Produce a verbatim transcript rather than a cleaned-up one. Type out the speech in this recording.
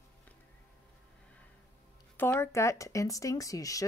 Four gut instincts you should.